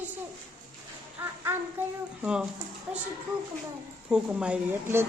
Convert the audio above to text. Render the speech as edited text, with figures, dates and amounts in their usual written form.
આમ કર્યું. પછી ફૂંક મારી. ફૂંક મારી એટલે.